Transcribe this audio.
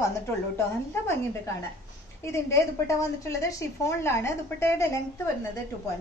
വന്നിട്ടുള്ളൂ കേട്ടോ. നല്ല ഭംഗിയുണ്ട് കാണാൻ. ഇതിന്റെ ദുപ്പട്ട വന്നിട്ടുള്ളത് ഷിഫോണിലാണ്. ദുപ്പട്ടയുടെ ലെങ്ത് വരുന്നത് 2.